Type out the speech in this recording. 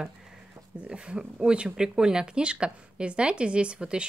Очень прикольная книжка. И знаете, здесь вот еще